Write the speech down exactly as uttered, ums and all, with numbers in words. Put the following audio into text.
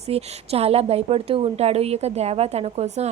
చాలా భయపడుతూ ఉంటాడు. ఇక దేవ తన కోసం.